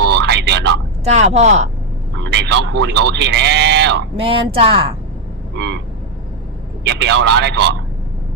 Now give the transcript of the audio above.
ไข่เดือนเนาะ จ้าพ่อ ได้สองคู่นี่ก็โอเคแล้ว แม่นจ้า อย่าไปเอาหลายเลยเถอะ